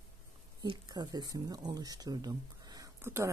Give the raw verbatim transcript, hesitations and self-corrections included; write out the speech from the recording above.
İlk kafesimi oluşturdum. Bu taraf.